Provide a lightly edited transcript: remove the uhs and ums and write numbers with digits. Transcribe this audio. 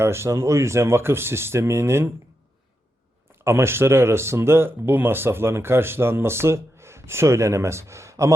Karşılanır. O yüzden vakıf sisteminin amaçları arasında bu masrafların karşılanması söylenemez. Ama